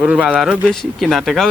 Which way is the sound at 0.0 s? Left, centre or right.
Right.